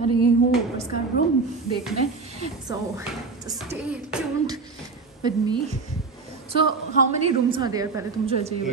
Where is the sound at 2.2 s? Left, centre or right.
Right.